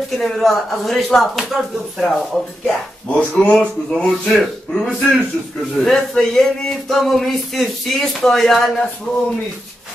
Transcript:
Не вирвала, а згори йшла, по строшки обстріла. Отаке. Мошку, мошку, замовчи, про весілля щось скажи. В Вифлеємі в тому місці всі стоять на своєму місці.